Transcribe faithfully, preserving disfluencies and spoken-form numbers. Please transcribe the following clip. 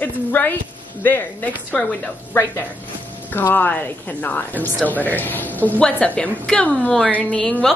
It's right there next to our window, right there. God, I cannot. I'm still bitter. What's up, fam? Good morning. Welcome.